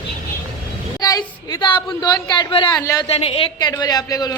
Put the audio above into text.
गाईस, इथं आपण दोन कॅडबरी आणल्या होत्या आणि एक कॅडबरी आपल्याकडून.